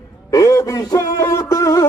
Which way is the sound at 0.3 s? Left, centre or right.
Left.